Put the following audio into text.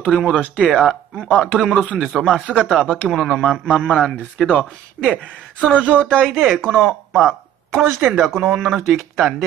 取り戻して、取り戻すんですよ。まあ、姿は化け物のまんまなんですけど、で、その状態で、まあ、この時点ではこの女の人生きてたんで、